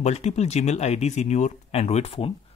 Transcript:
Multiple Gmail IDs in your Android phone.